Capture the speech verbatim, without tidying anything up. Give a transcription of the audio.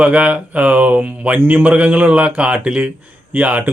വക ആ, വന്യമൃഗങ്ങളുള്ള കാട്ടിൽ ഈ ആട്ടും.